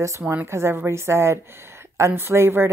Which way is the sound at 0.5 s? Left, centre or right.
Right.